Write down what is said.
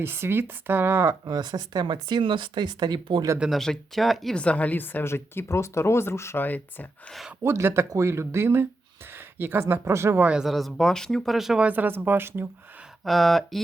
Світ, стара система цінностей, старі погляди на життя і взагалі все в житті просто розрушається. От для такої людини, яка проживає зараз башню, переживає зараз башню, і